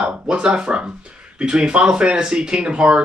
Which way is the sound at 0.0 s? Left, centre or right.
Right.